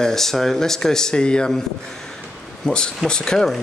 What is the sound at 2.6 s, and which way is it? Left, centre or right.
Speech, centre.